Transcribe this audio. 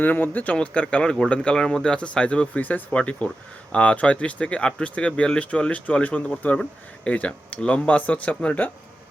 এর মধ্যে চমৎকার কালার, গোল্ডেন কালারের মধ্যে আছে। সাইজ হবে ফ্রি সাইজ 44, 36 থেকে 38 থেকে 42, 44, 44 পর্যন্ত পড়তে পারবেন। এইটা লম্বা আছে হচ্ছে আপনার এটা।